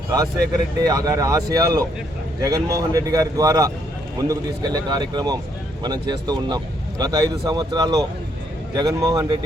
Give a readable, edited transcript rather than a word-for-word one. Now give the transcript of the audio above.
రాజశేఖర రెడ్డి గారి ఆశయాల్లో జగన్మోహన్ రెడ్డి గారి ద్వారా ముందుకు తీసుకెళ్లే కార్యక్రమం మనం చేస్తూ ఉన్నాం. గత 5 సంవత్సరాల్లో జగన్మోహన్ రెడ్డి.